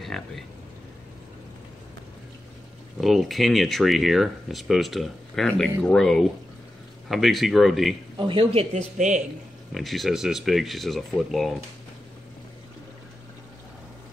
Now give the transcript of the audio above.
Happy. The little Kenya tree here is supposed to apparently grow. How big's he grow, Dee? Oh, he'll get this big. When she says this big, she says a foot long.